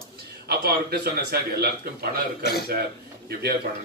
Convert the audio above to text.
அப்போ அவர்கிட்ட சொன்னேன், சார் எல்லாருக்கும் பணம் இருக்காது சார், எப்படியாவது பணம்.